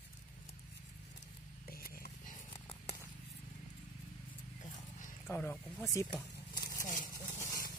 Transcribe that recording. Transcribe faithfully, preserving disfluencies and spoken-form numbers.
แปด เก้า เก้าดอกผมว่าสิบป่ะ เก้าดอก